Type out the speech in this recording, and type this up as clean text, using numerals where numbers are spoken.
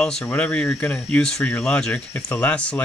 Else or whatever you're going to use for your logic, if the last